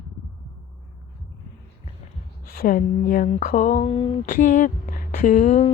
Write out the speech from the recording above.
ฉันยังคงคิดถึง